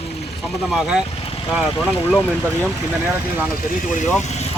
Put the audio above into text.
சம்பந்தமாக தொடங்க உள்ளோம் என்பதையும் இந்த நேரத்தில் நாங்கள் தெரிவித்துக் கொள்கிறோம்.